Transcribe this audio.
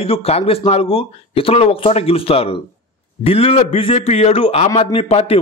5, కాంగ్రెస్ 4, ఇతరులు ఒకచోట గెలుస్తారు. ఢిల్లీలో బీజేపీ 7, ఆమ్ ఆద్మీ పార్టీ.